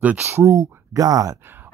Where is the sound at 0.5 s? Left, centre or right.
Right.